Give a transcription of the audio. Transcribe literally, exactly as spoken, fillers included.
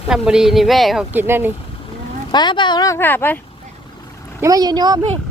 น้ำบุรีนี่แว่เขากินนั่นนี่ ไปไปเอานอกค่ะไป อย่ามายืนโยมพี่